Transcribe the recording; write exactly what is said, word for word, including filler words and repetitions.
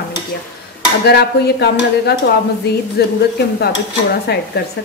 शामिल किया। अगर आपको ये कम लगेगा तो आप मज़ीद ज़रूरत के मुताबिक थोड़ा सा ऐड कर सकते।